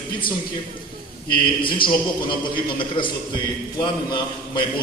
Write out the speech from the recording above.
Підсумки. І з іншого боку, нам потрібно накреслити плани на майбутнє.